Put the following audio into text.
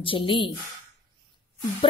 Anjali.